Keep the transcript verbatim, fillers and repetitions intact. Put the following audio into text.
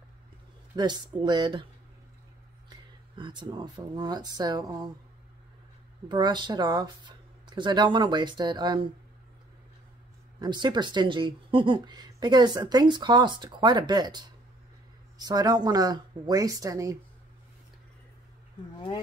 This lid, that's an awful lot, so I'll brush it off because I don't want to waste it. I'm, I'm super stingy because things cost quite a bit, so I don't want to waste any. All right.